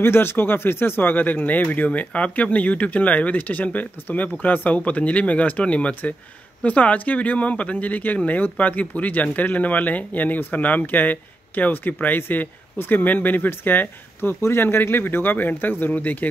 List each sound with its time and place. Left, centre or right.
0.0 s speech: left